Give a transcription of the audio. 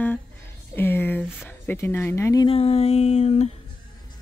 Is $59.99.